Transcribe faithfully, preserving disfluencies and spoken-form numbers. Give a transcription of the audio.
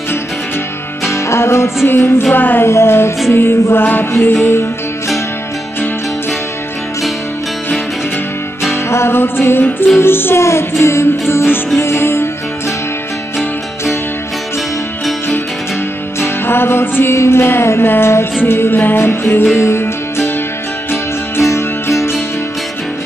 Avant tu me voyais, tu me vois plus. Avant tu me touchais, tu me touches plus. Avant tu m'aimais, tu m'aimes plus.